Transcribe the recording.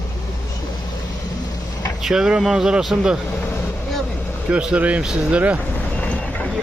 Çevre manzarasını da göstereyim sizlere.